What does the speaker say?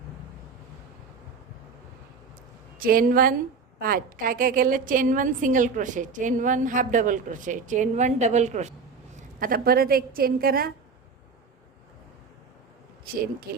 Chain one. पहा काय काय केलं. Chain one single crochet, chain one half double crochet, chain one double crochet. आता परत एक चेन करा. चेन केली.